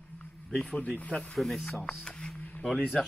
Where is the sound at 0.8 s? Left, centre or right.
Left.